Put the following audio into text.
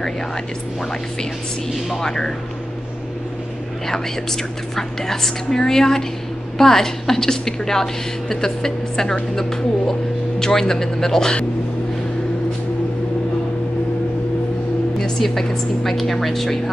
Marriott is more like fancy, modern. They have a hipster at the front desk, Marriott. But I just figured out that the fitness center and the pool join them in the middle. I'm gonna see if I can sneak my camera and show you how.